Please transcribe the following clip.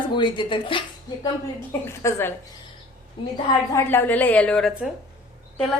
गोळी ते तर हे कम्प्लिटली एक तास झालं. मी झाड झाड लावलेलं आहे ॲलोवेराचं, त्याला.